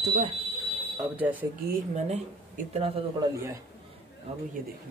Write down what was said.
चुका है। अब जैसे कि मैंने इतना सा टुकड़ा लिया है, अब ये देखना।